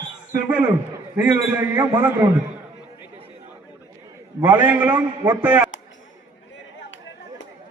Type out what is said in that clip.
செவ்வலூர் நீங்கள் ரெடியாகிங்க. முதல் கிரவுண்டு. வளையங்குளம் ஒத்தையா.